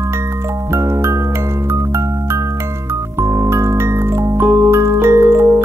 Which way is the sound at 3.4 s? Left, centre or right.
Right.